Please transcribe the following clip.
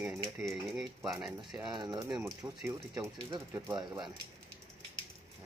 Ngày nữa thì những cái quả này nó sẽ lớn lên một chút xíu thì trông sẽ rất là tuyệt vời các bạn.